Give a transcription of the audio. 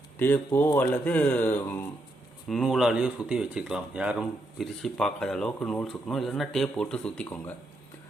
டேப்போ அல்லது நூலாலேயோ சுற்றி வச்சுக்கலாம். யாரும் பிரித்து பார்க்காத அளவுக்கு நூல் சுற்றணும், இல்லைன்னா டேப் போட்டு சுற்றிக்கோங்க.